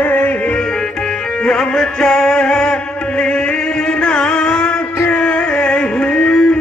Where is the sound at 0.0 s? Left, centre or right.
Left.